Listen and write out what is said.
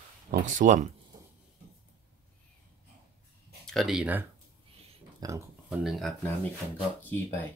ห้องส้วม ก็ดีนะ คนหนึ่งอาบน้ำอีกคนก็ขี้ไป